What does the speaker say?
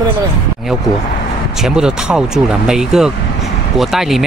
香蕉果全部都套住了，每个果袋里面。